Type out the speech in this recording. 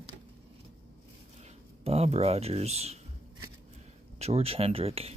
Bob Rogers, George Hendrick.